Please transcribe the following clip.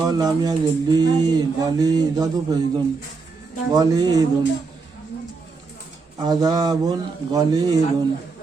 লাম ইয়া জের লি গলি দাদু পেশ দুন গলিদুন আযাবুন গলিদুন।